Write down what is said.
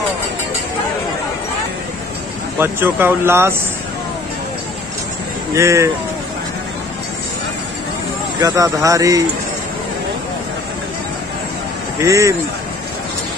बच्चों का उल्लास, ये गदाधारी भीम।